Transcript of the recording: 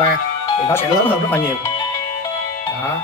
thì nó sẽ lớn hơn rất là nhiều. Đó.